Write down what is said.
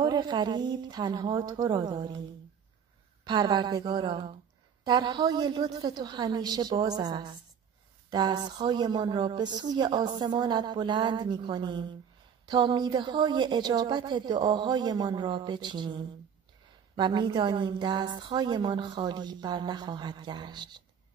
غریب تنها تو را داریم. پروردگارا، درهای لطف تو همیشه باز است. دستهایمان را به سوی آسمانت بلند می کنیم تا میوه های اجابت دعاهایمان را بچینیم و می دانیم دستهایمان خالی بر نخواهد گشت.